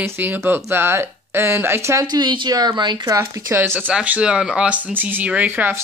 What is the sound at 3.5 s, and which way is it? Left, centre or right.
Speech, right.